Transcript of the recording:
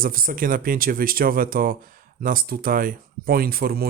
Za wysokie napięcie wyjściowe, to nas tutaj poinformuje.